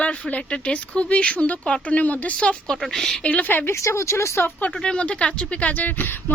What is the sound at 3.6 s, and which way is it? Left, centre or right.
Speech, left.